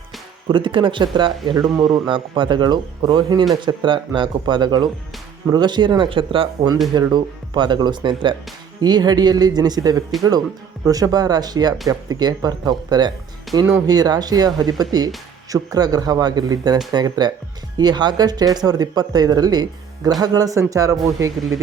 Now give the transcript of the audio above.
ಕೃತಿಕ ನಕ್ಷತ್ರ 2, 3, 4 ಪಾದಗಳು, ರೋಹಿಣಿ ನಕ್ಷತ್ರ 4 ಪಾದಗಳು, ಮೃಗಶಿರ ನಕ್ಷತ್ರ 1, 2 ಪಾದಗಳು. ಸ್ನೇಹಿತರೆ, ಈ ಅಡಿಯಲ್ಲಿ ಜನಿಸಿದ ವ್ಯಕ್ತಿಗಳು ವೃಷಭ ರಾಶಿಯ ವ್ಯಾಪ್ತಿಗೆ ಬರ್ತಾ ಹೋಗ್ತಾರೆ. ಇನ್ನು ಈ ರಾಶಿಯ ಅಧಿಪತಿ ಶುಕ್ರ ಗ್ರಹವಾಗಿರಲಿದ್ದಾನೆ. ಸ್ನೇಹಿತರೆ, ಈ ಆಗಸ್ಟ್ 2025ರಲ್ಲಿ ಗ್ರಹಗಳ ಸಂಚಾರವು ಹೇಗಿರಲಿದೆ?